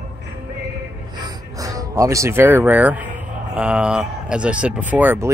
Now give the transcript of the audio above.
Obviously very rare. As I said before, I believe.